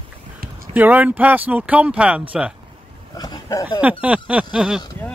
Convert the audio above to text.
Your own personal compound, sir. Yeah.